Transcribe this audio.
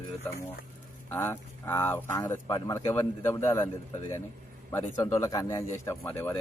తిడతాము, Congress party మనకి ఎవరిని తిట్టబుద్దాలని తిడుతుంది. కానీ మరి ఇటువంటి వాళ్ళకి అన్యాయం చేసేటప్పుడు మరి ఎవరు.